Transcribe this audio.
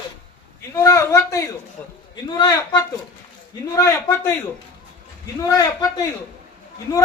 265, 270, 275, 275, 200.